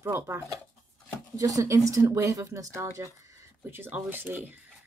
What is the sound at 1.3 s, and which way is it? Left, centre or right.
Speech, right.